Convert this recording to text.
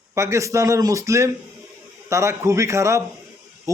পাকিস্তানের মুসলিম তারা খুবই খারাপ।